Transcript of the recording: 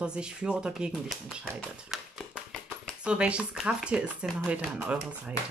Sich für oder gegen dich entscheidet. So, welches Krafttier ist denn heute an eurer Seite?